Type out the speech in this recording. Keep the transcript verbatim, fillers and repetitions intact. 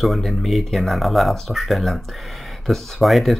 In den Medien an allererster Stelle. Das Zweite.